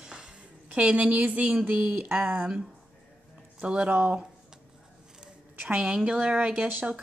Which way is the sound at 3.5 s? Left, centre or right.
Right.